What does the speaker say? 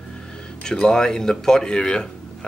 To lie in the pod area.